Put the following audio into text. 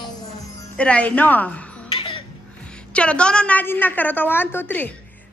Rhino. चलो दोनों नाजिन ना करो तो 1 2 3।